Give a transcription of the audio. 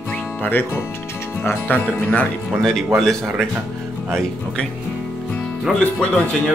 Parejo hasta terminar y poner igual esa reja ahí, ¿ok? No les puedo enseñar.